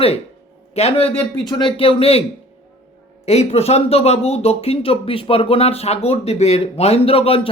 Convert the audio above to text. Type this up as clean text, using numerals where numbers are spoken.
কেন এদের পিছনে কেউ নেই? এই প্রশান্তবাবু দক্ষিণ 24 পরগনার সাগরদ্বীপের মহেন্দ্রগঞ্জ।